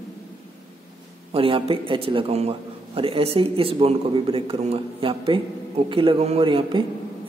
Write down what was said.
और यहाँ पे H लगाऊंगा। और ऐसे ही इस बॉन्ड को भी ब्रेक करूंगा, यहाँ पे ओके लगाऊंगा और यहाँ पे।